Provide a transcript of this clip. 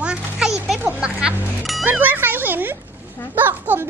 ใครหยิบไปผมอะครับ เพื่อนๆใครเห็น บอกผม